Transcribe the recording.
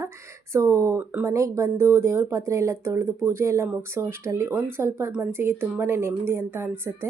So ಮನೆಗೆ ಬಂದು ದೇವ್ರ ಪಾತ್ರೆ ಎಲ್ಲ ತೊಳೆದು ಪೂಜೆ ಎಲ್ಲ ಮುಗಿಸೋ ಅಷ್ಟರಲ್ಲಿ ಒಂದು ಸ್ವಲ್ಪ ಮನಸ್ಸಿಗೆ ತುಂಬಾ ನೆಮ್ಮದಿ ಅಂತ ಅನಿಸುತ್ತೆ.